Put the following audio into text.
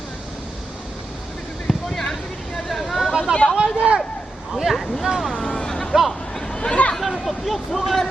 넘어간다, 나와야 돼! 왜 안 나와? 야! 기다렸어, 뛰어 들어가야 돼.